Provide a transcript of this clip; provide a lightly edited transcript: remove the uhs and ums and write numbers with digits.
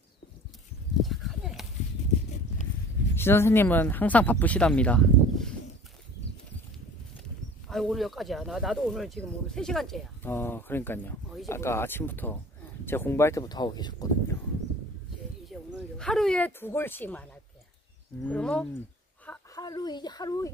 착하네. 신 선생님은 항상 바쁘시답니다. 아, 오늘 여기까지야. 나도 오늘 지금 오늘 3시간째야. 그러니까요. 이제 아까 아침부터 제가 공부할 때부터 하고 계셨거든요. 이제 오늘 하루에 두 골씩만 할게. 그러면 하루.